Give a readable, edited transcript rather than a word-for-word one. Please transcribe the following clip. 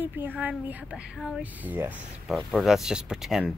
Behind we have a house. Yes, but let's just pretend.